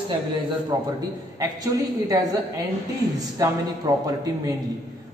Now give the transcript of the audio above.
Stabilizer property. Actually, it has an antihistaminic property mainly.